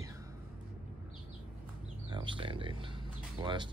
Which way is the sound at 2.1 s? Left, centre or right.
Centre.